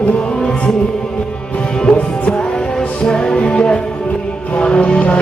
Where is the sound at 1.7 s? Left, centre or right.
Centre.